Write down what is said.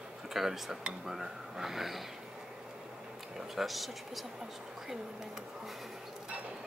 So Kakadi stepped on butter on her bagels. You upset? Such a piss off. I was craving a bagel.